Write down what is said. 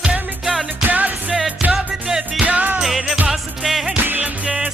प्रेमिका ने प्यार से जो भी दे दिया। तेरे वास्ते है नीलम।